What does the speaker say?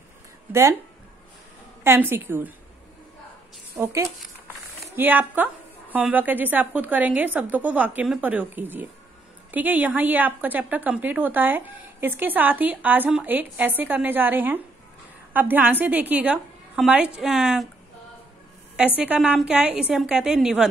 Then MCQs. Okay, ये आपका homework है जिसे आप खुद करेंगे। शब्दों को वाक्य में प्रयोग कीजिए। ठीक है, यहाँ ये आपका चैप्टर कंप्लीट होता है। इसके साथ ही आज हम एक ऐसे करने जा रहे हैं। अब ध्यान से देखिएगा, हमारे ऐसे का नाम क्या है, इसे हम कहते हैं निबंध।